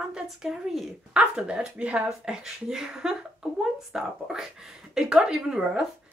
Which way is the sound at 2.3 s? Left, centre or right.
Centre.